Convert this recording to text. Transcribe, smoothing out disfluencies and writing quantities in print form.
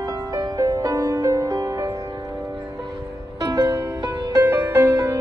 (no speech)